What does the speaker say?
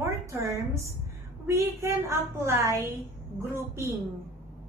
More terms, we can apply grouping.